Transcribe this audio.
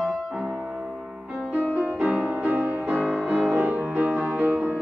(no speech)